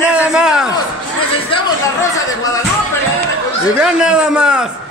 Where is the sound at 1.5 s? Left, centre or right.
Centre.